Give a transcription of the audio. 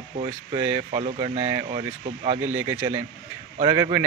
आपको इस पर फॉलो करना है और इसको आगे लेके चलें। और अगर कोई।